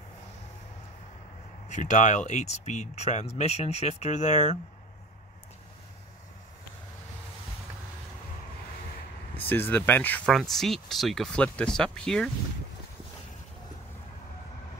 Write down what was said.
Your dial 8-speed transmission shifter there. This is the bench front seat, so you can flip this up here.